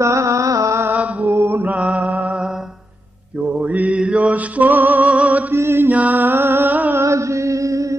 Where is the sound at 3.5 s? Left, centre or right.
Right.